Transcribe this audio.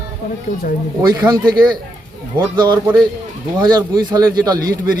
মানে কেউ যায়নি। ওইখান থেকে ভোট দেওয়ার পরে 2002 সালের যেটা লিস্ট বেরিয়ে।